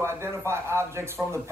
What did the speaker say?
Identify objects from the